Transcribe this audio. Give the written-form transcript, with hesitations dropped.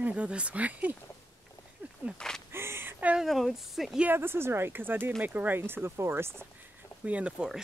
I'm gonna go this way. I don't know. Yeah, this is right, because I did make a right into the forest. We in the forest.